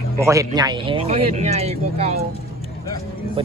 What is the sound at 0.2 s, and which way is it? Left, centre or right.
Speech, centre.